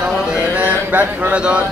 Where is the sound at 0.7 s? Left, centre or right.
Right.